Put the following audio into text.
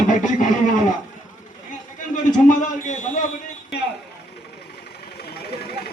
பட்டி கொடமங்கலம். செகண்ட் பட்டி சும்மா தான் இருக்கு. சல்வாப்பட்டி.